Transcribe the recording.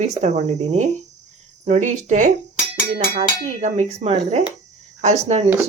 Piece ತಗೊಂಡಿದ್ದೀನಿ ನೋಡಿ. ಇಷ್ಟೇ. ಇದನ್ನು ಹಾಕಿ ಈಗ ಮಿಕ್ಸ್ ಮಾಡಿದ್ರೆ ಹಲಸಿನ.